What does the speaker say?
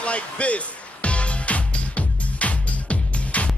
Like this.